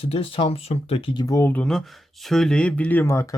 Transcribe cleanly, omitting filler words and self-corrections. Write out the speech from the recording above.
De Samsung'daki gibi olduğunu söyleyebilirim arkadaşlar.